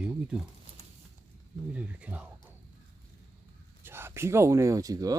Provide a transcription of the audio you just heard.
여기도 이렇게 나오고. 자, 비가 오네요, 지금.